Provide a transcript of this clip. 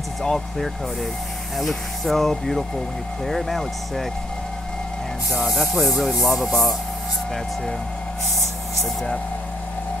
It's all clear coated, and it looks so beautiful when you clear it, man. It looks sick. And that's what I really love about that too, the depth.